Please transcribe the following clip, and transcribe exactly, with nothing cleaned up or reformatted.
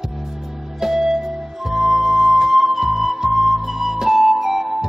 (no speech)